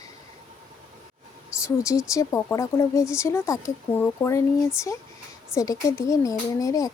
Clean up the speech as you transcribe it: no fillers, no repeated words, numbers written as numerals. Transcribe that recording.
সুজির যে পকোড়াগুলো ভেজেছিল তাকে গুঁড়ো করে নিয়েছে, সেটাকে দিয়ে নেড়ে নেড়ে।